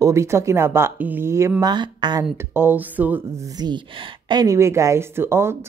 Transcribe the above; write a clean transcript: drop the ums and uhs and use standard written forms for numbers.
We'll be talking about Liema and also Z. Anyway, guys, to all